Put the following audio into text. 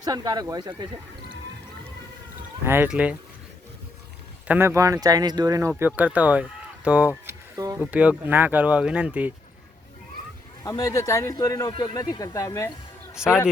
નુકસાનકારક હોઈ શકે છે. હા, એટલે તમે પણ ચાઇનીઝ દોરીનો ઉપયોગ કરતા હોય તો ઉપયોગ ના કરવા વિનંતી. અમે જે ચાઇનીઝ દોરીનો ઉપયોગ નથી કરતા, અમે સાદી.